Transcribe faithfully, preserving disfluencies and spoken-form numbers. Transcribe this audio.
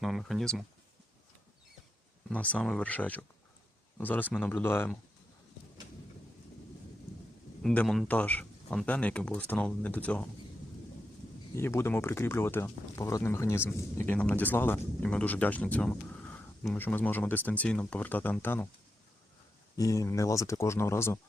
Механізму на самий вершечок. Зараз ми наблюдаємо демонтаж антени, який був встановлений до цього. І будемо прикріплювати поворотний механізм, який нам надіслали, і ми дуже вдячні цьому. Думаю, що ми зможемо дистанційно повертати антенну і не лазити кожного разу.